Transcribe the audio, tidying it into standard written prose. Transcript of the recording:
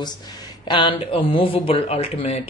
And a movable ultimate.